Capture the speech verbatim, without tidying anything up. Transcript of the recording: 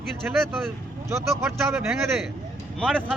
উকিল ছেলে তো যত খরচা হবে ভেঙে দে, মার।